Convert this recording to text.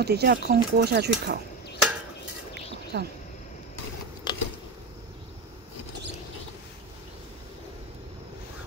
底下空锅下去烤，这样。